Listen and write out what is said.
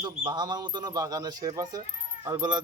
বাহামার মতনও বাগানের শেপ আছে। আর গলা।